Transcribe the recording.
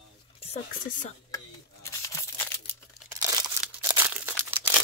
Sucks to suck.